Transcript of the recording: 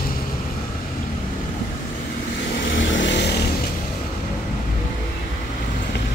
(no speech)